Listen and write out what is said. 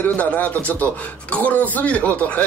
るんだなと、ちょっと心の隅でも捉え。